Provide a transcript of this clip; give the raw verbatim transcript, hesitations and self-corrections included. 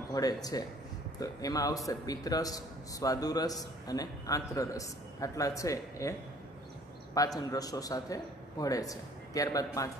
ભળે છે. તો એમાં આવશે પિત્તરસ, સ્વાદુરસ અને આંત્રરસ. આટલા છે એ પાચન રસો સાથે ભળે છે. ત્યારબાદ પાંચ.